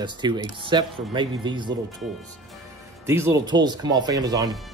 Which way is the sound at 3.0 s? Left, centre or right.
Centre.